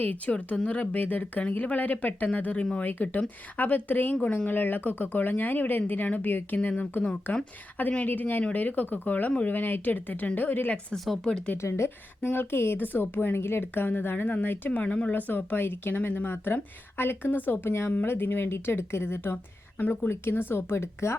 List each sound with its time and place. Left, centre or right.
0.0 s speech: left
9.5 s a woman's voice: left
10.9 s speech: centre
11.2 s speech: centre
11.5 s a woman's voice: left
12.8 s a woman's voice: left
14.7 s speech: left
15.1 s a woman's voice: left
17.3 s speech: left
17.7 s speech: left
18.0 s a woman's voice: left
18.3 s speech: left
20.1 s speech: left